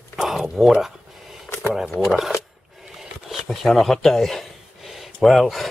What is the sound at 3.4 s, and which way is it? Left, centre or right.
Speech, centre.